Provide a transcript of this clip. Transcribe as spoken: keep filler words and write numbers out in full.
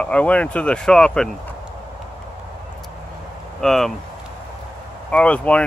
I went into the shop and um, I was wanting